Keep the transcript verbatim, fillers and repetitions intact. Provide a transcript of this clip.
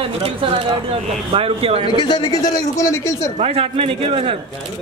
Nikhil sir भाई रुकिए भाई। निखिल सर, निखिल सर रुको ना, निखिल सर भाई साथ में, निखिल भाई सर।